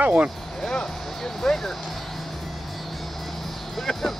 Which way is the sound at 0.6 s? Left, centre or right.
Centre.